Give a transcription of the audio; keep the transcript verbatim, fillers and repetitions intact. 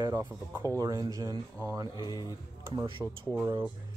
Off of a Kohler engine on a commercial Toro.